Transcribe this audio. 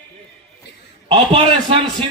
Operation.